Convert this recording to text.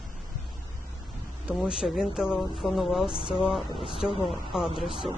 Тому що він телефонував з цього адресу.